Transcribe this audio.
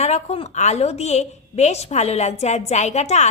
রকম আলো দিয়ে বেশ ভালো লাগছে। আর জায়গাটা।